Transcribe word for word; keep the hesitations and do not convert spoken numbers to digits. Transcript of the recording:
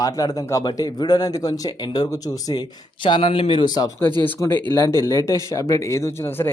మాట్లాడదాం. కాబట్టి వీడియో అనేది కొంచెం ఎండ్ వరకు చూసి ఛానల్ని మీరు సబ్స్క్రైబ్ చేసుకుంటే ఇలాంటి లేటెస్ట్ అప్డేట్ ఏది వచ్చినా సరే.